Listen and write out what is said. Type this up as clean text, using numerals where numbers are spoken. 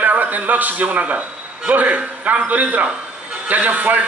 तें लक्ष घेवं नाका. गो हेड, काम करीत राव, तेजें फळ.